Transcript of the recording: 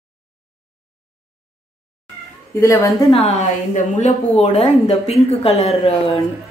இதில் வந்து நான் இந்த முல்லைப்பூவோட இந்த பிங்க் கலர்.